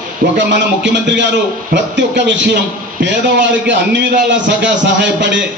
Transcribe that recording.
ఒక మన ముఖ్యమంత్రి గారు ప్రతి ఒక్క విషయం పేదవారికి అన్ని విధాలా సహాయపడే.